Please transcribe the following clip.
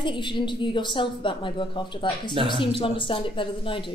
I think you should interview yourself about my book after that, because you seem to understand it better than I do.